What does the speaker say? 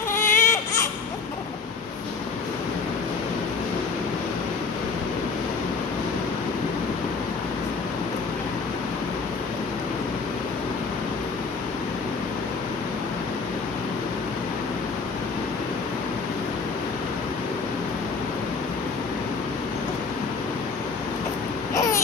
(no speech)